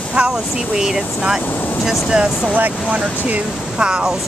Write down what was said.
Pile of seaweed. It's not just a select one or two piles.